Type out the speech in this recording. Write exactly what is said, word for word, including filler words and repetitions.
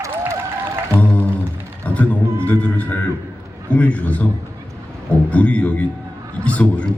아, 앞에 너무 무대들을 잘 꾸며주셔서 어, 물이 여기 있어가지고.